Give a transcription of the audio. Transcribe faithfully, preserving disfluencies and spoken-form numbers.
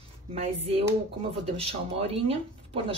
Mas eu, como eu vou deixar uma horinha, vou pôr na